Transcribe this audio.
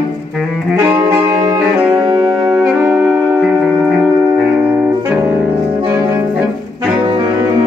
(no speech)